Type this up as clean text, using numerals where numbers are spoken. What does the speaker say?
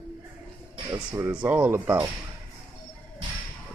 That's what it's all about.